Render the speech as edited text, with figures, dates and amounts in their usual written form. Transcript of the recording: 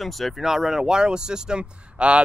So if you're not running a wireless system,